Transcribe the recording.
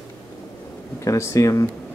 You kind of see them.